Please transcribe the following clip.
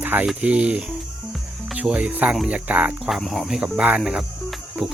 ไทยที่ ช่วยสร้างบรรยากาศความหอมให้กับบ้านนะครับปลูก